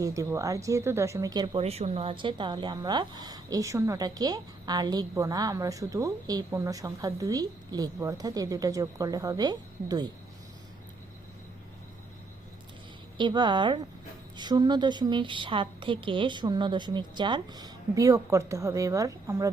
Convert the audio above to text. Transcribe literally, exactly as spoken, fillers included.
দেব। আর যেহেতু দশমিকের পরে শূন্য আছে, তাহলে আমরা এই শূন্যটাকে আর লিখব না, আমরা শুধু এই পূর্ণ সংখ্যা দুই লিখব, অর্থাৎ এই দুইটা যোগ করলে হবে দুই। এবার শূন্য দশমিক সাত থেকে শূন্য দশমিক চার বিয়োগ করতে হবে। এবার আমরা।